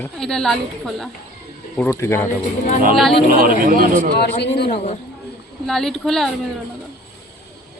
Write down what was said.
এটা লালিত খোলা। পুরো ঠিকানাটা বলুন। লালিত খোলা, লালিত খোলা, অরবিন্দনগর।